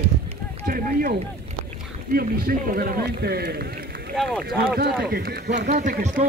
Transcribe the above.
Cioè, ma io mi sento veramente. Guardate che sto.